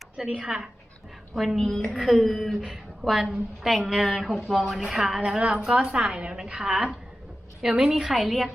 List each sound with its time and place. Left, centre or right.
0.2 s a woman's voice: centre
1.5 s a woman's voice: centre